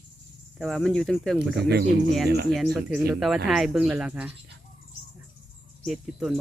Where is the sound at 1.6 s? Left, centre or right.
Right.